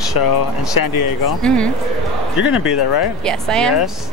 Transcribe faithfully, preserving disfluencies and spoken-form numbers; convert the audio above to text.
Show in San Diego. Mm-hmm. You're gonna be there, right? Yes, I am. Yes.